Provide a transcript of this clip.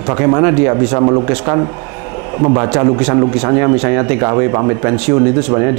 Bagaimana dia bisa melukiskan, membaca lukisan-lukisannya, misalnya TKW pamit pensiun itu sebenarnya.